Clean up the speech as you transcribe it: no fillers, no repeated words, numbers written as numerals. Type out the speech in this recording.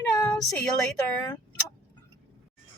Now, see you later.